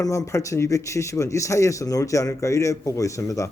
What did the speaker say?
88,270원 이 사이에서 놀지 않을까 이래 보고 있습니다.